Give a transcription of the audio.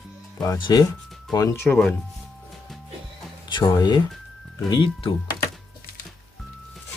পাঁচে পঞ্চবাণ, ছয়ে ঋতু।